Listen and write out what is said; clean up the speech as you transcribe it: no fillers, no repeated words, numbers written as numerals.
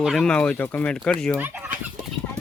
રમ્યા હોય તો કમેન્ટ કરજો.